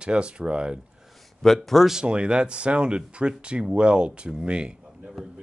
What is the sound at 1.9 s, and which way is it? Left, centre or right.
Speech, right.